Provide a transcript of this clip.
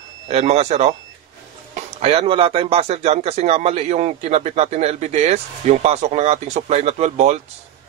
Ayan mga sir, oh. Ayan, wala tayong buzzer dyan kasi nga mali yung kinabit natin na LVDS. Yung pasok ng ating supply na 12 volts.